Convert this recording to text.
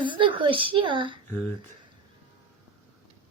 Hızlı koşuyor. Evet.